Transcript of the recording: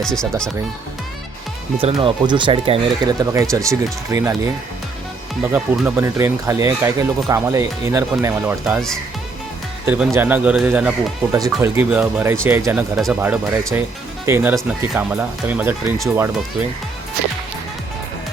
असे सकाळ सकाळी. मित्रांनो, अपोजिट साईड कॅमेरा केला तर बघा, ही चर्चगेटची ट्रेन आली आहे. बघा, पूर्णपणे ट्रेन खाली आहे. काही काही लोक कामाला येणार पण नाही मला वाटतं आज. तरी पण ज्यांना गरज आहे, ज्यांना पोटाची खळगी भरायची आहे, ज्यांना घराचं भाडं भरायचं आहे, ते येणारच नक्की कामाला. आता मी माझ्या ट्रेनची वाट बघतोय.